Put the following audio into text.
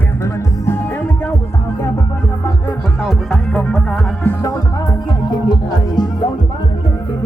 แก้มเปิ้นแล้วไม่เจ้าสาวแก้มเปิ้นบังเอิญบ่เศร้าบ่ใจของประสานเราอยู่บ้านแค่คิดไทยเราอยู่บ้านแค่คิด